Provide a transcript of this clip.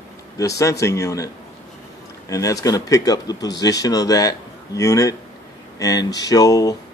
the sensing unit, and that's going to pick up the position of that unit and show